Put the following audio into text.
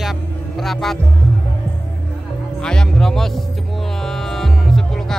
Siap merapat. Ayam Dromos cuma 10K.